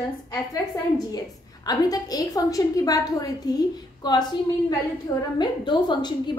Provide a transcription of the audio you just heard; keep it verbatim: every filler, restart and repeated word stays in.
F x and g x. अभी तक एक फंक्शन की बात हो रही थी, Cauchy mean value theorem में दो फंक्शन की।